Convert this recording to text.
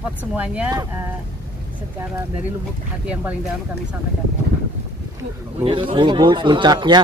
Semuanya secara dari lubuk hati yang paling dalam kami sampaikan. Bu, puncaknya.